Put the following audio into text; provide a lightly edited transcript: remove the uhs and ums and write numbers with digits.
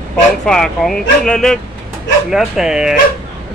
ของฝากของที่ระลึก แล้วแต่